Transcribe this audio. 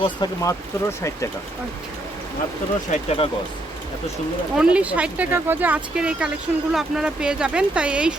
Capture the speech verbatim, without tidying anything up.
গজ থাকে মাত্র ষাট টাকা, মাত্র ষাট টাকা গজ। এত সুন্দর। অনলি ষাট টাকা গজে আজকের এই কালেকশনগুলো আপনারা পেয়ে যাবেন। তাই এই।